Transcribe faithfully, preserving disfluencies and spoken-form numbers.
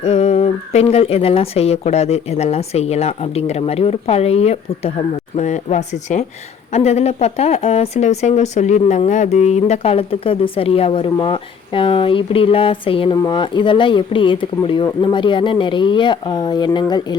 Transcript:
பெண்கள் எதெல்லாம் செய்யக்கூடாது, எதெல்லாம் செய்யலாம் அப்படிங்கிற மாதிரி ஒரு பழைய புத்தகம் வாசித்தேன். அந்த இதில் பார்த்தா சில விஷயங்கள் சொல்லியிருந்தாங்க. அது இந்த காலத்துக்கு அது சரியாக வருமா, இப்படிலாம் செய்யணுமா, இதெல்லாம் எப்படி ஏற்றுக்க முடியும், இந்த மாதிரியான நிறைய எண்ணங்கள்.